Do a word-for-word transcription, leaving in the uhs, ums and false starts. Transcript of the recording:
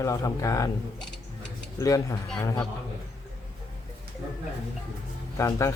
เราทำการ เลื่อนหานะครับ การตั้ง